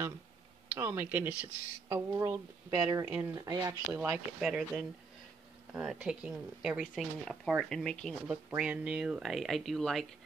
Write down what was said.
Oh my goodness, it's a world better, and I actually like it better than taking everything apart and making it look brand new. I do like